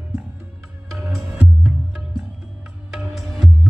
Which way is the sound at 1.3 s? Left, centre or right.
Centre.